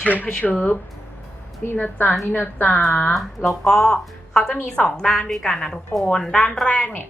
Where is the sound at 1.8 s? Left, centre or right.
Left.